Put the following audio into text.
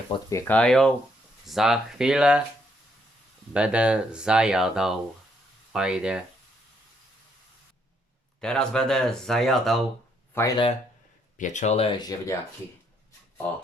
Podpiekają. Za chwilę będę zajadał. Fajnie. Teraz będę zajadał fajne pieczone ziemniaki. O.